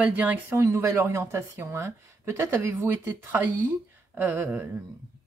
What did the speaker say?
Direction, une nouvelle orientation. Hein. Peut-être avez-vous été trahi.